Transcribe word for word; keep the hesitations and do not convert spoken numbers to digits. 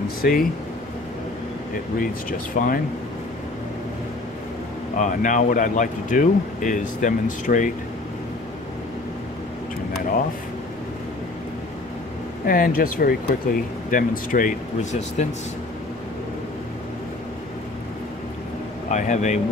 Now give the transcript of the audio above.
See, it reads just fine. Uh, now what I'd like to do is demonstrate, turn that off, and just very quickly demonstrate resistance. I have a